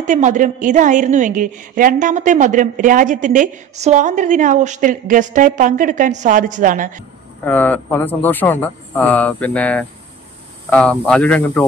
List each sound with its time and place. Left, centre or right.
0.0 s a woman's voice: right
7.4 s speech: centre